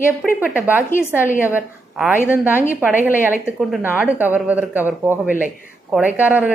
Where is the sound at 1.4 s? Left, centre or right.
Centre.